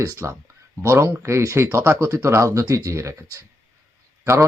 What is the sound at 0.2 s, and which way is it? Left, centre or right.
Speech, right.